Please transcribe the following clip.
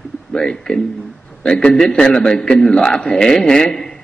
Bài kinh tiếp theo là bài kinh Lõa Thể hả?